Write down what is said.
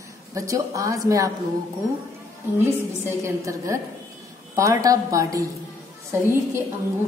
बच्चों, आज मैं आप लोगों को इंग्लिश विषय के अंतर्गत part of body, शरीर के अंगों।